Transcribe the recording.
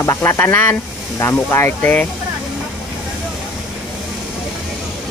Bakla tanan, damo ka arte.